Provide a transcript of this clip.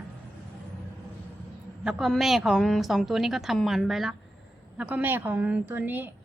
แล้วก็แม่ของสองตัวนี้ก็ทำหมันไปละ แล้วก็แม่ของตัวนี้